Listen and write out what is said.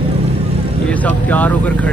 ये सब तैयार होकर खड़े।